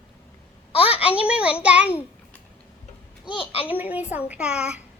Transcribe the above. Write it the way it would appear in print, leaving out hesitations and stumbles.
อ๋อ อันนี้ไม่เหมือนกัน นี่ อันนี้มันมีสองตา